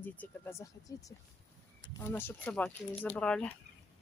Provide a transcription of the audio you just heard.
Идите, когда захотите. Главное, чтобы собаки не забрали.